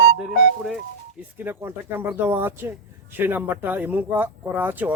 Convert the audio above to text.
দেরি না করে স্ক্রিনে কন্ট্যাক্ট নাম্বার দেওয়া আছে, সেই নাম্বারটা ইমো করা আছে।